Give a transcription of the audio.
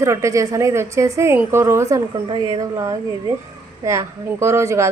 రొట్టె చేశాను. ఇది వచ్చేసి ఇంకో రోజు అనుకుంటా, ఏదో వ్లాగ్ ఇది, ఇంకో రోజు కాదు.